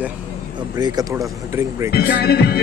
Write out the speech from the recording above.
अब ब्रेक है थोड़ा सा, ड्रिंक ब्रेक।